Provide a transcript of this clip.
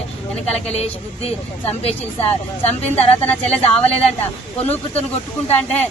వెనకాలకి లేచి గుద్ది చంపేసింది సార్. చంపిన తర్వాత నా చెల్లె చావలేదంట. కొనుక్కుతో కొట్టుకుంటా అంటే.